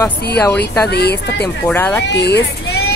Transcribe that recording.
Así ahorita de esta temporada, que es